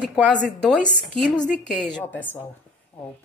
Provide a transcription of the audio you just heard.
De quase 2 quilos de queijo. Ó, pessoal, ó.